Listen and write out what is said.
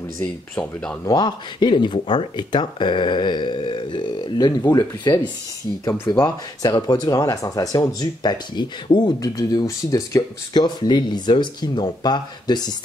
Vous lisez, si on veut, dans le noir, et le niveau 1 étant le niveau le plus faible. Ici, comme vous pouvez voir, ça reproduit vraiment la sensation du papier ou aussi de ce qu'offrent les liseuses qui n'ont pas de système.